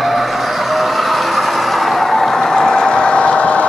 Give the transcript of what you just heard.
(no speech)